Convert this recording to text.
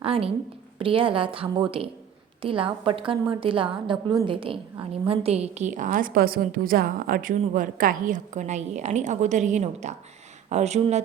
आणि प्रियाला थांबवते. तिला पटकन मग तिला ढकलून देते आणि म्हणते की आजपासून तुझा अर्जुनवर काही हक्क नाही आहे आणि अगोदरही नव्हता. अर्जुनला.